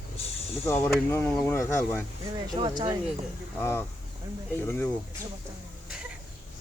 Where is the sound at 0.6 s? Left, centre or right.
Centre.